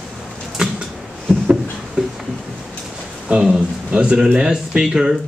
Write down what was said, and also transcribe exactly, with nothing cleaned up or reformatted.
Uh, as the last speaker.